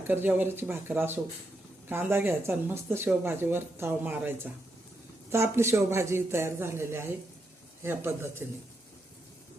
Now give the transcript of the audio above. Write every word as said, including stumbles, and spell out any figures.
भाकर, ज्वारीची भाकर असो, कांदा घ्यायचा आणि मस्त शेवभाजीवर ताव मारायचा. तर आपली शेवभाजी तयार झालेली आहे ह्या पद्धतीने.